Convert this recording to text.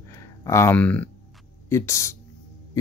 It